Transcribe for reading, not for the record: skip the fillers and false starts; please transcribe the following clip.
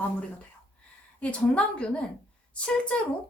마무리가 돼요. 이 정남규는 실제로